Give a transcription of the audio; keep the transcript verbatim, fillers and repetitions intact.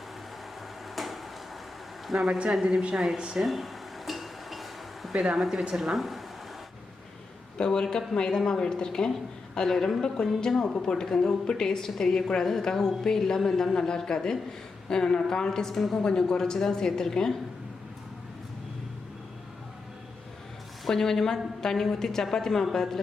நான் வச்சு அஞ்சு நிமிஷம் ஆயிடுச்சு. இப்போ இதை அமர்த்தி வச்சிடலாம். இப்போ ஒரு கப் மைதா மாவு எடுத்திருக்கேன். அதில் ரொம்ப கொஞ்சமாக உப்பு போட்டுக்கோங்க. உப்பு டேஸ்ட்டு தெரியக்கூடாது, அதுக்காக உப்பே இல்லாமல் இருந்தாலும் நல்லா இருக்காது. நான் கால் டீஸ்பூனுக்கும் கொஞ்சம் குறைச்சி தான் சேர்த்துருக்கேன். கொஞ்சம் கொஞ்சமாக தண்ணி ஊற்றி சப்பாத்தி மாவு பதத்தில்.